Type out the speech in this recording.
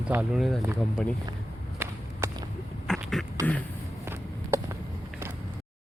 चालू नाही झाली कंपनी.